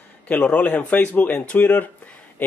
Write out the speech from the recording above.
Que los roles en Facebook, en Twitter.